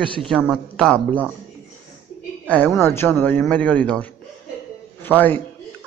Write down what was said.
Che si chiama Tabla. Uno al giorno toglie il medico di torno. Fai.